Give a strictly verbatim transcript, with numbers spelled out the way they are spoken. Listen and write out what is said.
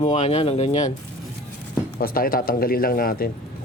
Gumawa niya ng ganyan. Tapos tayo tatanggalin lang natin.